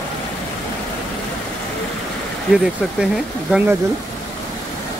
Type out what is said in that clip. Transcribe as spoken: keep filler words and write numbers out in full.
ये देख सकते हैं गंगा जल।